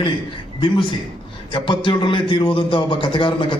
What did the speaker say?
ಹೇಳಿ ಬಿಂಬಿಸಿ 77ರಲ್ಲೇ ತೀರುವುದಂಥ ಒಬ್ಬ ಕಥೆಗಾರನ.